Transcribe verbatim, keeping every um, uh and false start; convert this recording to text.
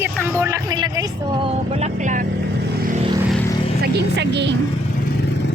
Cute ang bulak nila, guys. So, bulaklak. Saging-saging.